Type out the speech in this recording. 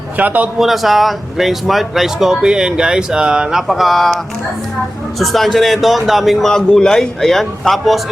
Shoutout muna sa Grain Smart Rice Coffee and guys, napaka sustansya na ito, ang daming mga gulay. Ayan. Tapos